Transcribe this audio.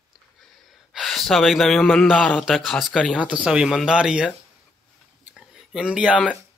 सब एकदम ईमानदार होता है, खासकर यहाँ तो सब ईमानदार ही है इंडिया में।